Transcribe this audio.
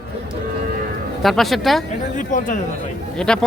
তার পাশেরটা? এটা যদি 50,000 ভাই। এটা।